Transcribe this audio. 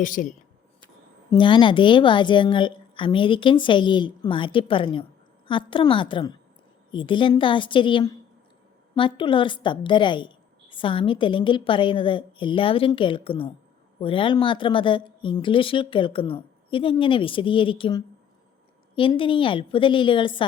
ഇംഗ്ലീഷിൽ. ഞാൻ അതേ വാചകങ്ങൾ അമേരിക്കൻ ശൈലിയിൽ മാറ്റിപ്പറഞ്ഞു. അത്രമാത്രം. ഇതിലെന്താശ്ചര്യം? മറ്റുള്ളവർ സ്തബ്ധരായി. സ്വാമി തെലുങ്കിൽ പറയുന്നത് എല്ലാവരും കേൾക്കുന്നു. ഒരാൾ മാത്രമത് ഇംഗ്ലീഷിൽ കേൾക്കുന്നു. ഇതെങ്ങനെ വിശദീകരിക്കും? എന്തിനീ അത്ഭുതലീലകൾ?